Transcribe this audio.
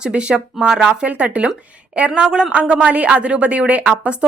Bishop Mar Raphael തട്ടിലും Ernakulam Angamaly അതിരൂപതയുടെ.